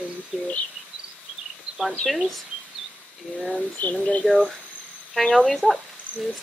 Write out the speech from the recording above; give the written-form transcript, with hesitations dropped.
Into bunches, and then I'm gonna go hang all these up.